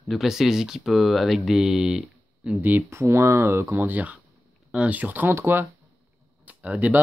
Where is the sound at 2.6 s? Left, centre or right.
Right.